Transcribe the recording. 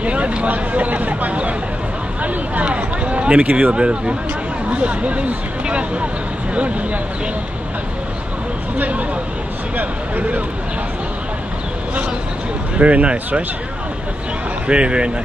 Let me give you a better view. Very nice, right? Very, very nice.